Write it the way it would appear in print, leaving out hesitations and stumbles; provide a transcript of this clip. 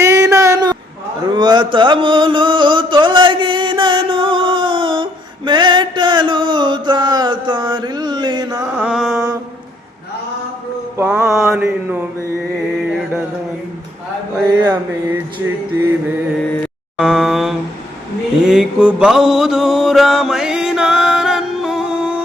నను పర్వతములు తొలగినను, మేటలు తరిల్లినా, పానిను వీడదన్ భయమిచ్చితివే. నీకు బహుదూరమైన నన్ను.